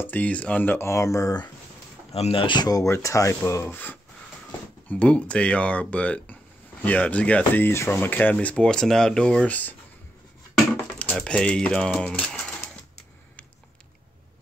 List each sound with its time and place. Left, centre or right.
0.0 s speech: centre
0.8 s speech: left
2.3 s speech: left
2.7 s speech: left
3.6 s speech: left
11.0 s speech: centre